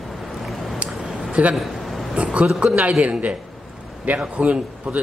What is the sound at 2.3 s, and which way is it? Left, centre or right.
A man's voice, right.